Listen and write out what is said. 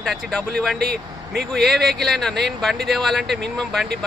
వచ్చి డబ్బులు ఇవ్వండి. మీకు ఏ వెహికల్ అయినా నేను బండి తేవాలంటే మినిమం బండి.